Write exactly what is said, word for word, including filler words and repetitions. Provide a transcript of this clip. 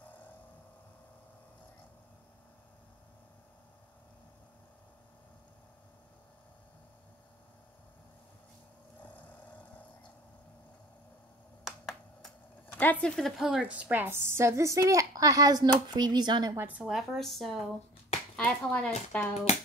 That's it for the Polar Express. So this movie has no previews on it whatsoever, so I apologize about